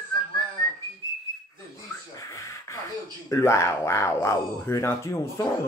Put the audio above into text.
Samuel, que delícia. Valeu, Jim. Uau, uau, uau. Renatinho, som.